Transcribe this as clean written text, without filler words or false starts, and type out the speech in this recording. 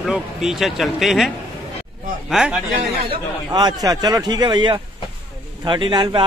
लोग पीछे चलते हैं। अच्छा चलो ठीक है भैया, 39 पे।